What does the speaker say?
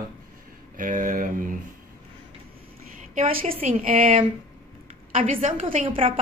Eu acho que assim, a visão que eu tenho para a